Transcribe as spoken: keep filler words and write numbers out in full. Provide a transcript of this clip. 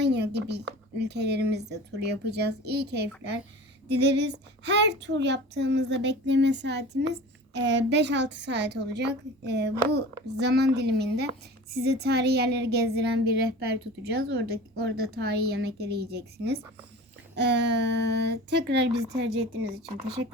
Gibi ülkelerimizde tur yapacağız. İyi keyifler dileriz. Her tur yaptığımızda bekleme saatimiz e, beş altı saat olacak. E, bu zaman diliminde size tarihi yerleri gezdiren bir rehber tutacağız. Orada orada tarihi yemekleri yiyeceksiniz. E, tekrar bizi tercih ettiğiniz için teşekkür.